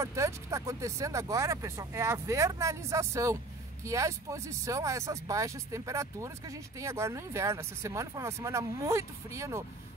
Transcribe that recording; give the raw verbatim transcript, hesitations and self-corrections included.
Importante que está acontecendo agora, pessoal, é a vernalização, que é a exposição a essas baixas temperaturas que a gente tem agora no inverno. Essa semana foi uma semana muito fria no,